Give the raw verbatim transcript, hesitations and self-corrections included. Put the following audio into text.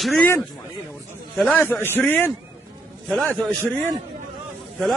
عشرين ثلاثة وعشرين ثلاثة وعشرين.